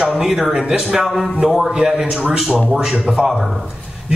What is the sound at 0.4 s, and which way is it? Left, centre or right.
Speech, centre.